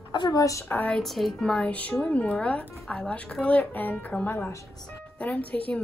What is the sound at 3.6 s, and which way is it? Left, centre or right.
Speech, left.